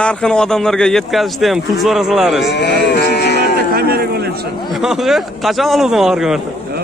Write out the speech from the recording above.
Narxini odamlarga yetkazishda ham pul so'rasalaringiz. Uchinchi marta kameraga olyapsan. Qachon oluvdim oxirgi marta?